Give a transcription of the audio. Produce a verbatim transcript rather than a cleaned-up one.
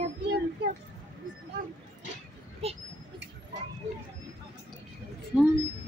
Hmm.